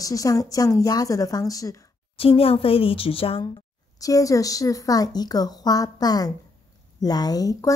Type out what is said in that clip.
是像这样压着的方式，尽量飞离纸张。接着示范一个花瓣来观。